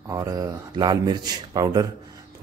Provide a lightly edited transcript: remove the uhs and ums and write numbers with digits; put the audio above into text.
और लाल मिर्च पाउडर।